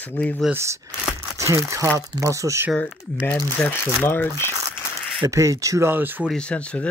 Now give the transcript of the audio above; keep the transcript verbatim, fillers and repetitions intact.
Sleeveless tank top muscle shirt, men's extra large. I paid two dollars and forty cents for this.